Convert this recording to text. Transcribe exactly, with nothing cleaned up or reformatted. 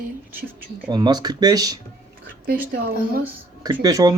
Çift çünkü. Olmaz. kırk beş. kırk beş daha olmaz. kırk beş olmaz.